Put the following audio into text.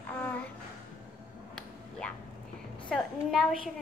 Yeah. So now what you're